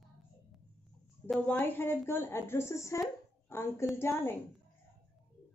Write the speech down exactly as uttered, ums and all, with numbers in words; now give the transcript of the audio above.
The white-headed girl addresses him, Uncle Darling.